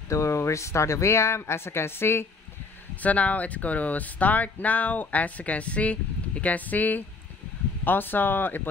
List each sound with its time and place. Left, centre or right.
0.1 s speech: left
3.0 s speech: left